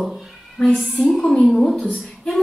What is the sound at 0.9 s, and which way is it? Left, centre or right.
Speech, centre.